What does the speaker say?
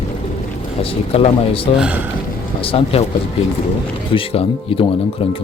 다시 깔라마에서 산티아고까지 비행기로 2시간 이동하는 그런.